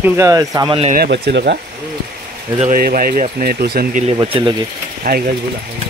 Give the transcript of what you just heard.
School का सामान लेना है बच्चे लोग का। ये देखो, ये भाई भी अपने ट्यूशन के लिए बच्चे लोग। हाय गाइस बोला।